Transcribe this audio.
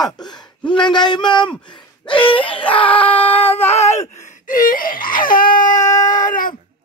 Nangay maam ilaabal.